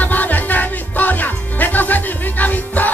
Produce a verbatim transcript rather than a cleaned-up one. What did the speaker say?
Mano, esta es victoria. Esto significa victoria.